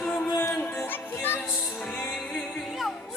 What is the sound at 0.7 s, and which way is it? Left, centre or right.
Music, left.